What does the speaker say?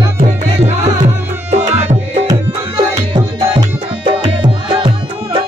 देखा मुझको आके खुल गई, खुल गई। जब देखा।